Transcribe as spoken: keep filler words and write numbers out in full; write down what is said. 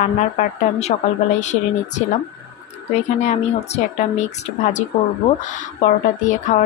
রান্নার পার্টটা আমি সকালবেলায় সেরে নিচ্ছিলাম। তো এখানে আমি হচ্ছে একটা মিক্সড ভাজি করব পরোটা দিয়ে খাওয়ার।